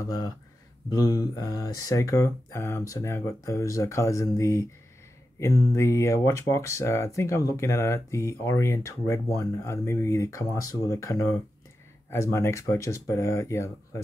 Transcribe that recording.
Another blue Seiko. So now I've got those colors in the watch box. I think I'm looking at the Orient red one, maybe the Kamasu or the Kano as my next purchase. But yeah,